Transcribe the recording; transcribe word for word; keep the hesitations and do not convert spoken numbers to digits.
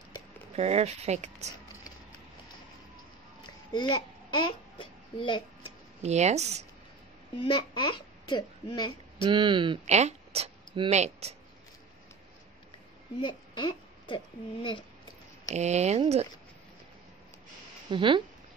Perfect. L at let. Yes. M at met. M at met. N at net. And mm-hmm.